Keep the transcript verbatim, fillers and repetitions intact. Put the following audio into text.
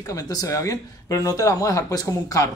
Se vea bien, pero no te la vamos a dejar pues como un carro.